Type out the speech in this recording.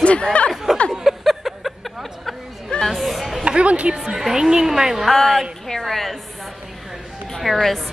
That's crazy. Yes. Everyone keeps banging my line. Karis. Karis.